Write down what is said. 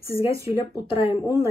Сезгә сөйләп утырайым. Ул.